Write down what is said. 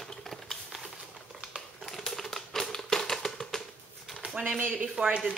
When I made it before, I did